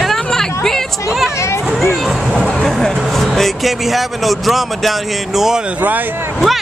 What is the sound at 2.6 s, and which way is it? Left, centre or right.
Speech, centre.